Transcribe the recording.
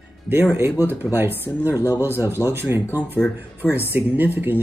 They are able to provide similar levels of luxury and comfort for a significantly